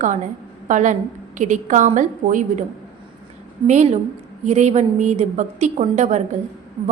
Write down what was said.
பலன் கிடைக்காமல் போய்விடும். மேலும் இறைவன் மீது பக்தி கொண்டவர்கள்.